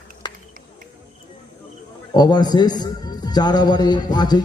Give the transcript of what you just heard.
Over শেষ, 4 ওভারে 5।